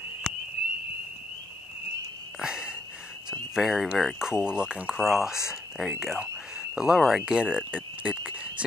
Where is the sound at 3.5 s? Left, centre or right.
Centre.